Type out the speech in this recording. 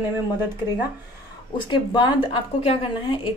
में मदद करेगा। उसके बाद आपको क्या करना है, एक